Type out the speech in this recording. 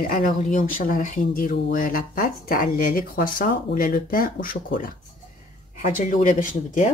Alors اليوم ان شاء الله راح نديرو la pâte تاع les croissants ولا le pain au chocolat. الحاجة الأولى باش نبداو.